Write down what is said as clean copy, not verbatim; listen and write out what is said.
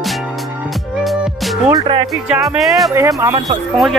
Full traffic jam है। ये हमन पहुंच गए।